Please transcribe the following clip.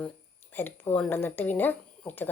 പരിപ്പ് കൊണ്ടുവന്നിട്ട് പിന്നെ ഉച്ചക്ക്.